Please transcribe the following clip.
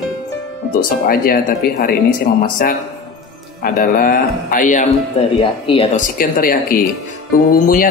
Untuk sop aja, tapi hari ini saya memasak adalah ayam teriyaki atau chicken teriyaki. Bumbu-bumbunya.